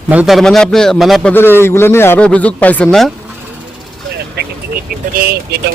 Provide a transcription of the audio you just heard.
মানে তার মানে আপনি মানে আপনাদের এইগুলো নিয়ে আরো অভিযোগ পাইছেন না? প্যাকেজিং এর ভিতরে যেটা।